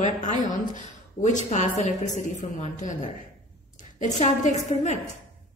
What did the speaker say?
Ions which pass electricity from one to another. Let's start with the experiment.